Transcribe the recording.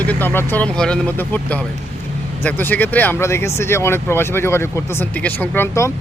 কিন্তু আমরা চরম হয়রানির মধ্যে পড়তে হবে। যাক, তো সেক্ষেত্রে আমরা দেখেছি যে অনেক প্রবাসী ভাই যোগাযোগ করতেছেন টিকিট সংক্রান্ত।